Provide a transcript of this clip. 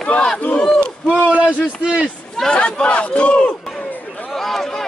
Partout. Pour la justice. Partout.